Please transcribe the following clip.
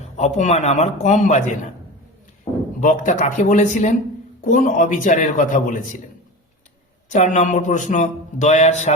অপমান আমার কম বাজে না। বক্তা কাকে বলেছিলেন? কোন অবিচারের কথা বলেছিলেন? 4 নম্বর প্রশ্ন, দয়ার।